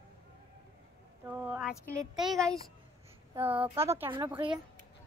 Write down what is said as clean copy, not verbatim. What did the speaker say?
तो आज के लिए इतना ही गाइस। तो पापा कैमरा पकड़िए।